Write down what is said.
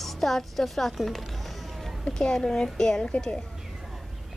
Starts to flatten. Okay, I don't know if, yeah, look at here.